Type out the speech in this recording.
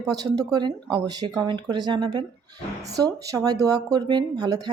পছন্দ করেন অবশ্যই কমেন্ট করে জানাবেন। সো সবাই দোয়া করবেন, ভালো থাকবেন।